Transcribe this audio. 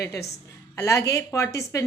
అలాగే పార్టిసిపెంట్స్.